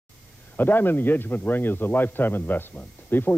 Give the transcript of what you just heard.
A diamond engagement ring is a lifetime investment. Before